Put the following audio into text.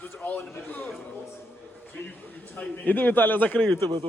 Those are all individual chemicals. So you type in Іди, Віталя, закрию тебе тут.